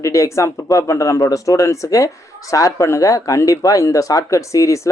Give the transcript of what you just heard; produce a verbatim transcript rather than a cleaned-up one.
Exam prepare பண்ணுற நம்மளோட ஸ்டூடெண்ட்ஸுக்கு ஷேர் பண்ணுங்கள். கண்டிப்பாக இந்த ஷார்ட்கட் சீரீஸில்.